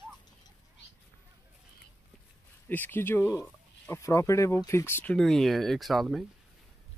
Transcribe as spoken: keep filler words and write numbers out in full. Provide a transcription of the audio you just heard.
इसकी जो प्रॉफिट है वो फिक्स्ड नहीं है एक साल में।